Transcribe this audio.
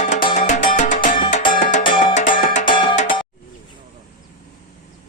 (no speech)